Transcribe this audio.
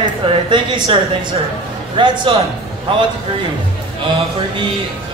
Alright, thank you, sir. Thanks, sir. Radson, how about for you? For me,